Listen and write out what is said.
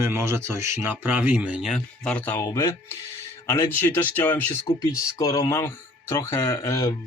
Może coś naprawimy, nie? Wartałoby. Ale dzisiaj też chciałem się skupić, skoro mam trochę.